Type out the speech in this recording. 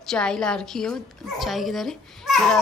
चाय ला रखी है, चाय किधर है?